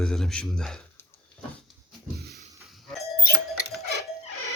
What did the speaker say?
Edelim şimdi.